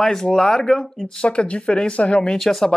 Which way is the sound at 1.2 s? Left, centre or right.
Left.